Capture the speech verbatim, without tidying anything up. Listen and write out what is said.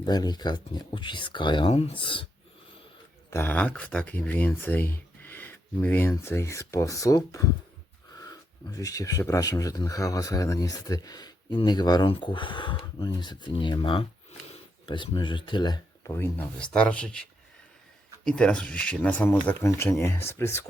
Delikatnie uciskając. Tak, w taki mniej więcej, mniej więcej sposób. Oczywiście przepraszam, że ten hałas, ale no niestety innych warunków no niestety nie ma. Powiedzmy, że tyle powinno wystarczyć. I teraz oczywiście na samo zakończenie spryskuję.